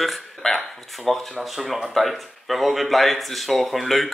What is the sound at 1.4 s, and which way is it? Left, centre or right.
Speech, centre.